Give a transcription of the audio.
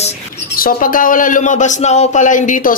So pagka wala lumabas na opaline dito.